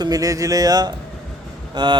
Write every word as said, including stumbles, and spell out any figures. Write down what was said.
মিলিয়ে ঝিলাইয়া।